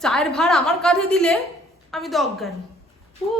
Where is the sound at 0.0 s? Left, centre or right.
Centre.